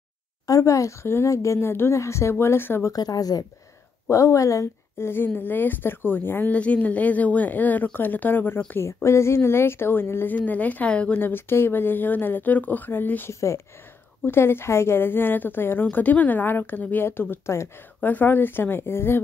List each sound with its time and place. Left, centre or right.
0.5 s a woman's voice: left
2.9 s a woman's voice: left
4.1 s a woman's voice: left
8.8 s a woman's voice: left; by 11.1 s centre
11.1 s a woman's voice: left
13.3 s a woman's voice: left